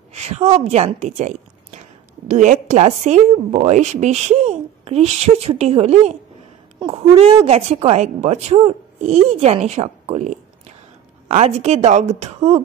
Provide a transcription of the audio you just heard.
সব জানতে চাই। দু এক ক্লাসের বয়স বেশি, গ্রীষ্ম ছুটি হলে ঘুরেও গেছে কয়েক বছর, এই জানে সকলে। আজকে দগ্ধ।